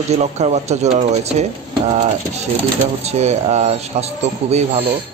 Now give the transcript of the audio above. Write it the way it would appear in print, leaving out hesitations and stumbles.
যে লক্ষার বাচ্চা জোড়া রয়েছে সে দুইটা হচ্ছে স্বাস্থ্য খুবই ভালো।